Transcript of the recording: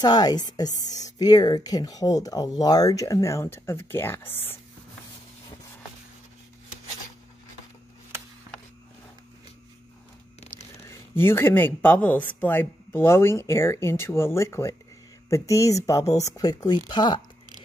Size, a sphere can hold a large amount of gas. You can make bubbles by blowing air into a liquid, but these bubbles quickly pop.